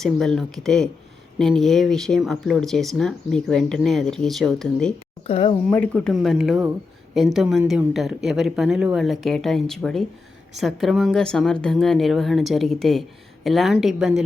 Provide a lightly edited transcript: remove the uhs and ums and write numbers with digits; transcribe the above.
Symbol నొక్కితే నేను ఏ విషయం అప్లోడ్ చేసినా మీకు వెంటనే అది రీచ్ అవుతుంది. ఒక ఉమ్మడి కుటుంబంలో ఎంతోమంది ఉంటారు. ఎవరి పనులు వాళ్ళ కేటాయించబడి సక్రమంగా సమర్థంగా నిర్వహణ జరిగితే ఎలాంటి ఇబ్బంది.